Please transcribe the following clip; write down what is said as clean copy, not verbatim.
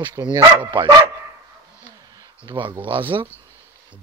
Что у меня два пальца. Два глаза.